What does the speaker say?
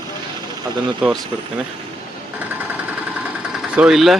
ಅದನ್ನು ತೋರಿಸ್ಬಿಡ್ತೀನಿ. ಸೊ ಇಲ್ಲೇ.